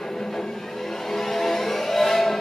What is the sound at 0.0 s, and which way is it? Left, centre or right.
Vehicle, centre.